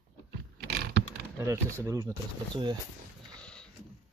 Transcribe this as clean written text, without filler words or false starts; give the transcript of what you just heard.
Resztę sobie luźno teraz pracuję.